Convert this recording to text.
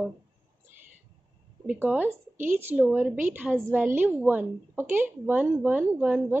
Because each lower bit has value 1. Okay, 1 1 1 1.